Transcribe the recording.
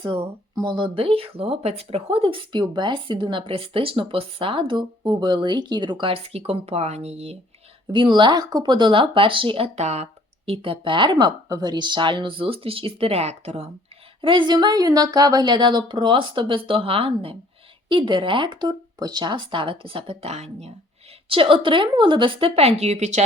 Молодий хлопець проходив співбесіду на престижну посаду у великій друкарській компанії. Він легко подолав перший етап і тепер мав вирішальну зустріч із директором. Резюме юнака виглядало просто бездоганним, і директор почав ставити запитання. Чи отримували ви стипендію під час